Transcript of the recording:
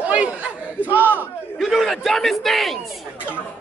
Boy. Talk. You do the dumbest things.